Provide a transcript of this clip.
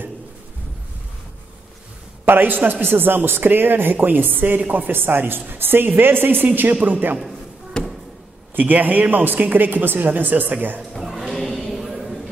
Para isso nós precisamos crer, reconhecer e confessar isso, sem ver, sem sentir por um tempo. Que guerra, hein, irmãos? Quem crê que você já venceu essa guerra?